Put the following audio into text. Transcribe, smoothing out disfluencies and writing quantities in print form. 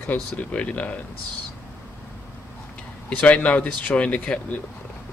Close to the Virgin Islands. It's right now destroying the.